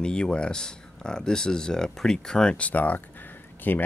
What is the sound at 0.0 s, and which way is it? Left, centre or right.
Speech, centre.